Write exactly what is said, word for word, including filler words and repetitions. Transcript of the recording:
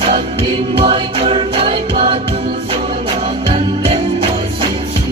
Sakhming mawi kawr vai pa tu zawla kan rem mawi.